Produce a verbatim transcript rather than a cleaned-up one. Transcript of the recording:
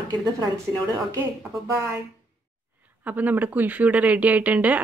മറക്കരുത് ഫ്രണ്ട്സിനോട്. ഓക്കെ, അപ്പോൾ ബൈ. അപ്പോൾ നമ്മുടെ കുൽഫി ഇവിടെ റെഡി ആയിട്ടുണ്ട്.